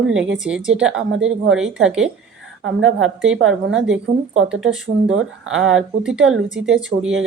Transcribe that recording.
লেগেছে, যেটা আমাদের ঘরেই থাকে, আমরা ভাবতেই পারবো না। দেখুন কতটা সুন্দর, আর প্রতিটা লুচিতে ছড়িয়ে।